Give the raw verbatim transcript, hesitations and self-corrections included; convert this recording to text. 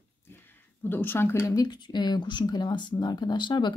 Bu da uçan kalem değil, kurşun kalem aslında arkadaşlar. Bakın.